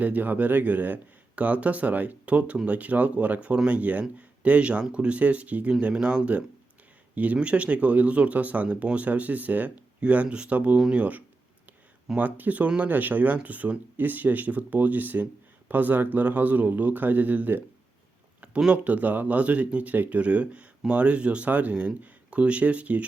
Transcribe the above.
Habere göre Galatasaray, Tottenham'da kiralık olarak forma giyen Dejan Kulusevski'yi gündemine aldı. 23 yaşındaki o yıldız orta sahanın bonservisi ise Juventus'ta bulunuyor. Maddi sorunlar yaşayan Juventus'un İsveçli futbolcu için pazarlıklara hazır olduğu kaydedildi. Bu noktada Lazio Teknik Direktörü Maurizio Sarri'nin Kulusevski'yi